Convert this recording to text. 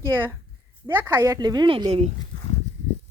કે દેખાય એટલે વીણી લેવી.